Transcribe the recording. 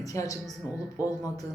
İhtiyacımızın olup olmadığını.